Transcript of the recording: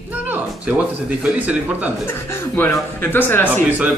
No, no, si vos te sentís feliz es lo importante. Bueno, entonces ahora sí.